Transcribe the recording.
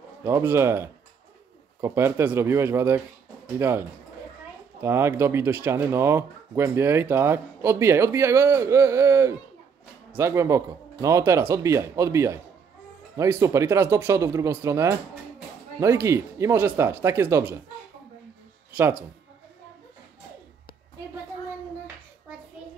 Dobrze. Kopertę zrobiłeś, Wadek, idealnie. Tak, dobij do ściany, no. Głębiej, tak. Odbijaj, odbijaj. Za głęboko. No teraz, odbijaj, odbijaj. No i super. I teraz do przodu w drugą stronę. No i git. I może stać. Tak jest dobrze. Szacun. I potem będę łatwiej.